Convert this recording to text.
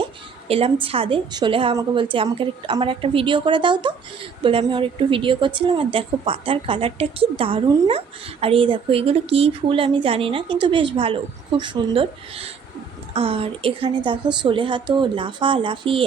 এলাম ছাদে, সোলেহা আমাকে বলছে আমার একটা ভিডিও করে দাও তো, বলে আমি ওর একটু ভিডিও করছিলাম। আর দেখো পাতার কালারটা কি দারুণ না। আর এই দেখো এগুলো কী ফুল আমি জানি না, কিন্তু বেশ ভালো, খুব সুন্দর। আর এখানে দেখো সোলেহা তো লাফালাফি।